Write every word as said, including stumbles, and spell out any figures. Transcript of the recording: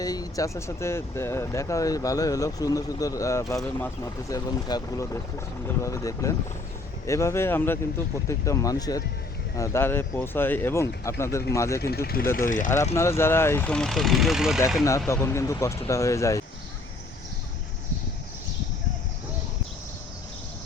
এই চাচার সাথে দেখা হয়ে ভালোই হলো, সুন্দর সুন্দর ভাবে মাছ মারতেছে এবং খ্যাতগুলো দেখছে, সুন্দরভাবে দেখলেন। এভাবে আমরা কিন্তু প্রত্যেকটা মানুষের দ্বারে পৌঁছাই এবং আপনাদের মাঝে কিন্তু তুলে ধরি। আর আপনারা যারা এই সমস্ত ভিডিওগুলো দেখেন না, তখন কিন্তু কষ্টটা হয়ে যায়।